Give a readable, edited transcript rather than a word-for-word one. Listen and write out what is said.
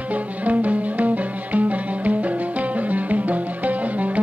(no speech)